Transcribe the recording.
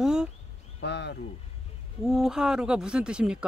우화루. 우화루가 무슨 뜻입니까?